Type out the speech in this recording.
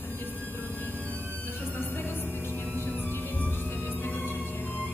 42 do 16 stycznia 1943.